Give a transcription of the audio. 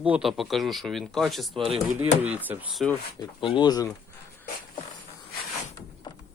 Бота покажу, що він качество, регулюється, все як положено.